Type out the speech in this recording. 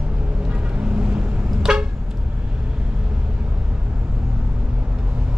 (no speech)